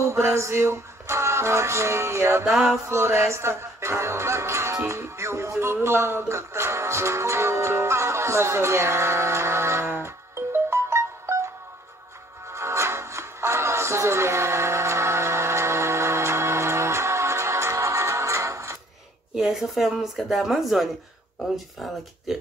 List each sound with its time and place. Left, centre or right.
0.0 s music: right
19.3 s speech: centre